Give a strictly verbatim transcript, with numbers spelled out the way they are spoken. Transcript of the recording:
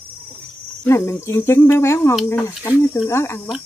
Cái này mình chiên trứng béo béo ngon cả nhà, chấm với tương ớt ăn quá.